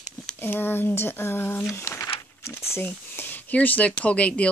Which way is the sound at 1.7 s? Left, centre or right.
Left.